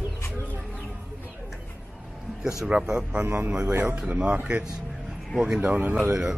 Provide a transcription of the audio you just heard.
Just to wrap up, I'm on my way out to the market, walking down another